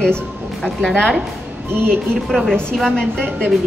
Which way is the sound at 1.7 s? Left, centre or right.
Right.